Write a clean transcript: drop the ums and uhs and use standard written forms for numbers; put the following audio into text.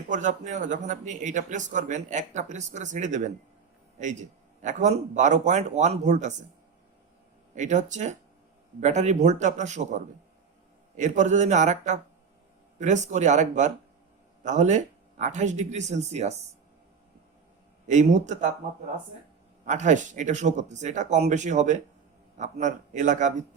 এরপর যখন আপনি এইটা প্রেস করবেন, একটা প্রেস করে ছেড়ে দেবেন, এই যে এখন 12.1 ভোল্ট আছে, এটা হচ্ছে ব্যাটারি ভোল্টটা আপনার শো করবে। এরপর যদি আমি আর একটা প্রেস করি আরেকবার, তাহলে 28 ডিগ্রি সেলসিয়াস এই মুহূর্তে তাপমাত্রা আছে 28, এটা শো করতেছে। এটা কম বেশি হবে আপনার এলাকা ভিত্তিক।